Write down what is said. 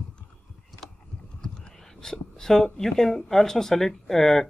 So you can also select